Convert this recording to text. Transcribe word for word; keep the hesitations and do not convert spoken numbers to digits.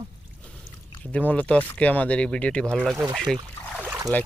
যদি মূলত আজকে আমাদের এই ভিডিওটি ভালো লাগে, অবশ্যই লাইক।